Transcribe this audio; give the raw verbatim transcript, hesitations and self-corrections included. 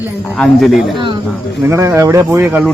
അഞ്ജലിയിലെ. നിങ്ങളുടെ എവിടെയാ പോയി കള്ളു?